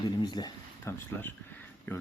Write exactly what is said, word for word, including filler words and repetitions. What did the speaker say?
Modelimizle tanıştılar.